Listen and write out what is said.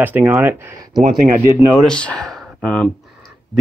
Testing on it. The one thing I did notice,